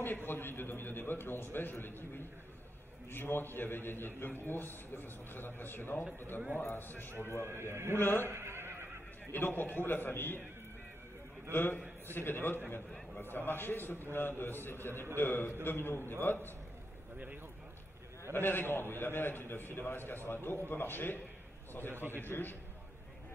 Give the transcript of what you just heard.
Premier produit de Domino Desmottes, le 11 mai, je l'ai dit, oui. Une jument qui avait gagné deux courses de façon très impressionnante, notamment à Sèche-sur-Loire et à Moulins. Et donc on trouve la famille de Sepia Desmottes qu'on vient de voir. On va le faire marcher, ce poulain de Domino Desmottes. La mère est grande, oui. La mère est une fille de Maresca Sorrento. On peut marcher sans écraser le juge.